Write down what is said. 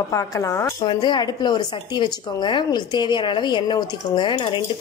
பார்க்கலாம். இப்போ வந்து அடுப்பில் ஒரு சட்டி வச்சுக்கோங்க. உங்களுக்கு தேவையான அளவு எண்ணெய் ஊற்றிக்கோங்க. நான் 2